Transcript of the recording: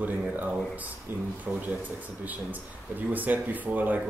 Putting it out in projects, exhibitions. But you said before, like.